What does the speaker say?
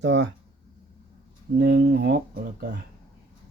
ต่อ 16 แล้วก็